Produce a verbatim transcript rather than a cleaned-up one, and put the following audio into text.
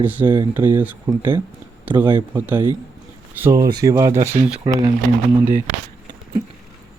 Enter చేసుకుంటే త్వరగా అయిపోతాయి. సో శ్రీవారి దర్శించుకోవడానికి ఎంతమంది.